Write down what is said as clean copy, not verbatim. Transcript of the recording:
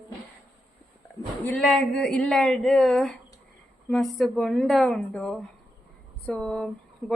ಇಲ್ಲಡ್ ಮಸ್ತ್ ಬೊಂಡ ಉಂಡು. ಸೊ.